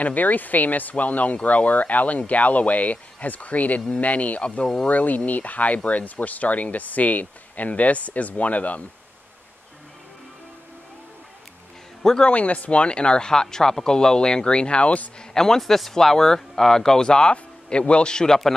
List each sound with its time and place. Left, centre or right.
0.0 s speech: left
4.4 s speech: left
4.8 s speech: left
12.3 s speech: left
12.8 s speech: left
15.3 s a man's voice: centre
17.3 s speech: left
18.0 s speech: left